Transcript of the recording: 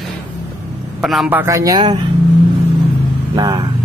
Penampakannya, nah.